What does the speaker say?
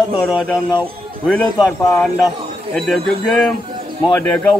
Dhorɔt aŋau, wël ë thar paanda, ë dek ke gem, mɔ dek ke.